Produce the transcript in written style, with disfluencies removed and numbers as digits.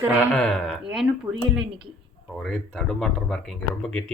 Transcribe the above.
ஏன்னு புரியல இன்னைக்கு. ஒரே தடுமாற்றமாக இருக்கு இங்கே, ரொம்ப கெட்டி.